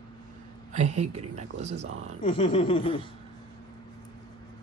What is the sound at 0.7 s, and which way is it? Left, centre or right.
Speech, centre.